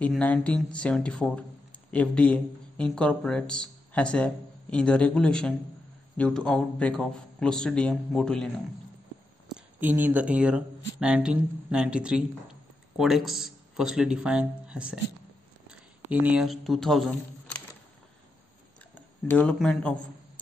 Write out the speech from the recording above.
In 1974, FDA incorporates HACCP in the regulation due to outbreak of Clostridium botulinum. In the year 1993, Codex firstly defined HACCP. In year 2000, development of